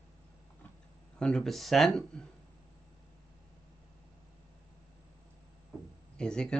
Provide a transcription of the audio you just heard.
100%. Is it going